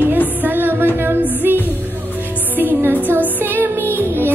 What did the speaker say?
Salama na mzima, sina tausemi.